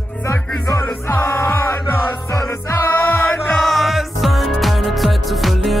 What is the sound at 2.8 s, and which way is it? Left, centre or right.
Music, left.